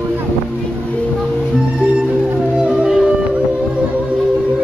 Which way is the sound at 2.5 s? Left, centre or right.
Centre.